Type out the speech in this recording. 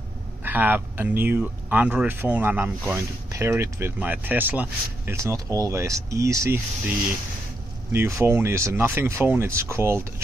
Have a new Android phone and I'm going to pair it with my Tesla. It's not always easy. The new phone is a Nothing phone. It's called.